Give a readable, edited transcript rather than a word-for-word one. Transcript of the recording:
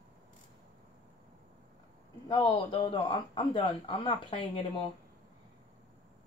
No, no, no. I'm done. I'm not playing anymore.